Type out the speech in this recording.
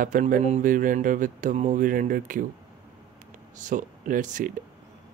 Happen when we render with the movie RenderQueue. So let's see it.